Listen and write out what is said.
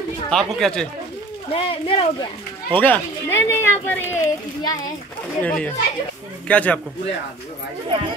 आपको क्या चाहिए? मेरा हो गया। हो गया? मैंने यहाँ पर ये एक लिया है। ये लिया। क्या चाहिए आपको?